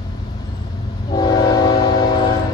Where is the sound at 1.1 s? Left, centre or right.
Centre.